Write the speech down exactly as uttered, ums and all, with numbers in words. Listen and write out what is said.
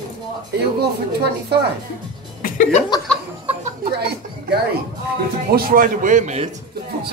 Are you going for twenty-five? Yeah. Right, Gary. It's a bus ride away, mate.